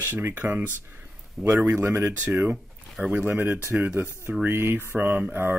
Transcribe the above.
Question becomes, what are we limited to? Are we limited to the 3 from our